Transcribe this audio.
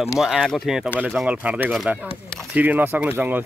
म आएको थिएँ तपाईँले जङ्गल फाँड्दै गर्दा, छिरी नसक्नु जङ्गल।